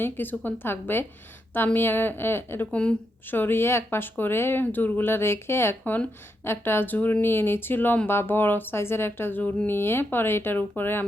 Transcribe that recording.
কিছুক্ষণ থাকবে। তা আমি এরকম সরিয়ে এক পাশ করে ঝুরগুলো রেখে এখন একটা ঝুর নিয়ে নিচ্ছি, লম্বা বড় সাইজের একটা ঝুর নিয়ে পরে এটার উপরে আমি।